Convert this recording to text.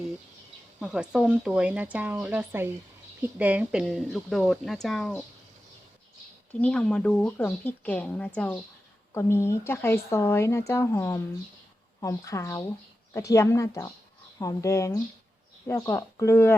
มะเขือส้มตวยนะเจ้า แล้วใส่พริกแดงเป๋นลูกโดดนะเจ้า ทีนี้เฮามาดูเครื่องพริกแก๋งนะเจ้า ก็มีจะไคร้ซอยนะเจ้า หอมขาว กระเทียมนะเจ้า หอมแดง แล้วก็เกลือ